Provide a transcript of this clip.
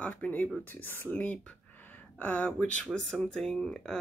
I've been able to sleep, which was something